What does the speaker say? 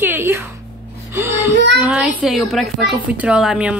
Ai, Senhor, pra que foi que eu fui trollar minha mãe?